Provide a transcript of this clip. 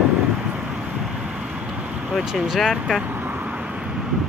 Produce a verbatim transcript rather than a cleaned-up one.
Очень жарко.